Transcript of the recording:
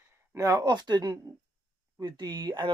Now, often with the